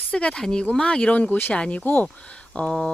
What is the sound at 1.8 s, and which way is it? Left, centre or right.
Speech, left.